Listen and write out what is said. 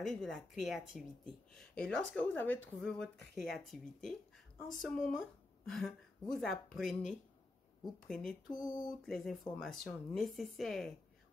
De la créativité. Et lorsque vous avez trouvé votre créativité, en ce moment, vous apprenez, vous prenez toutes les informations nécessaires.